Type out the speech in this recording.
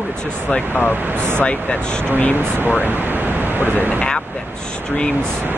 It's just like a site that streams, or an, what is it, an app that streams